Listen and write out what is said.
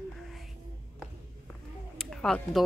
Outdoor.